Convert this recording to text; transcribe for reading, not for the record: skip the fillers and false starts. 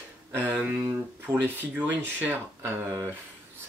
Pour les figurines chères, ça